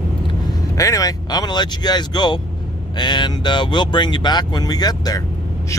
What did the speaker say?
Anyway, I'm going to let you guys go, and we'll bring you back when we get there.